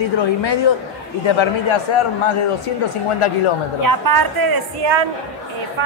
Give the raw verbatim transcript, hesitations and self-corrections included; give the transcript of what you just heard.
Litros y medio y te permite hacer más de doscientos cincuenta kilómetros. Y aparte decían, eh,